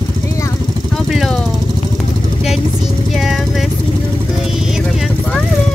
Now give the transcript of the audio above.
Belum. Oh, belum. Dan Sinja masih nungguin yang sabar.